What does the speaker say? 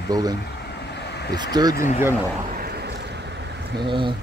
Building the Sturgeon General.